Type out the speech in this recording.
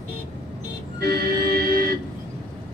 (no speech)